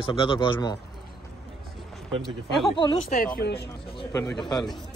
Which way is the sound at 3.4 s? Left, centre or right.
Left.